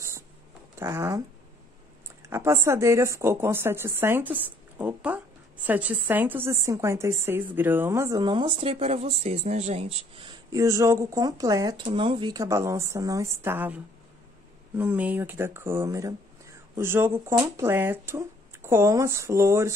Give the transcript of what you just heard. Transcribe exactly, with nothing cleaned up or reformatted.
Tá? A passadeira ficou com setecentos, opa, setecentos e cinquenta e seis gramas. Eu não mostrei para vocês, né, gente? E o jogo completo, não vi que a balança não estava no meio aqui da câmera. O jogo completo, com as flores,